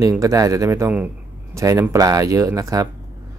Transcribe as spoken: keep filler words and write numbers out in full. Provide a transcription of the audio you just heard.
นึงก็ได้จะได้ไม่ต้องใช้น้ำปลาเยอะนะครับ